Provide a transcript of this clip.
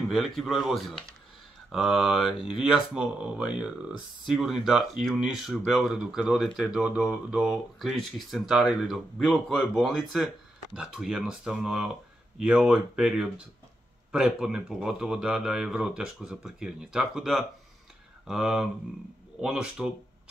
Veliki broj vozila. I vi i ja smo sigurni da i u Nišu i u Beogradu kad odete do kliničkih centara ili do bilo koje bolnice, da tu jednostavno je ovaj period prepodne pogotovo da je vrlo teško za parkiranje. Tako da, ono što